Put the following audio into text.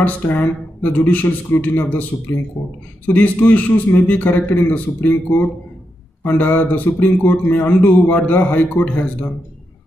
Stand the judicial scrutiny of the Supreme Court. So these two issues may be corrected in the Supreme Court, and the Supreme Court may undo what the High Court has done.